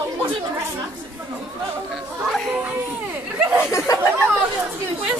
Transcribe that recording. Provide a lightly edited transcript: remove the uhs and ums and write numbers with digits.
Where's